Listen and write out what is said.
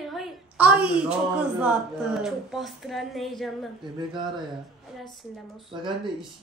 Hayır. Ay çok hızlı attı. Çok bastır anne, heyecandan. Emek ara ya. Helalsin Lemos. Bak anne iş.